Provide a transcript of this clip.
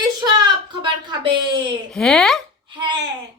সব খাবার খাবে। হ্যাঁ। হ্যাঁ।